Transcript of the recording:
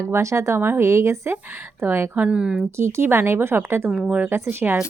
বাসা তো আমার হয়েই গেছে। তো এখন কি কি বানাইবো সবটা তোমার কাছে শেয়ার।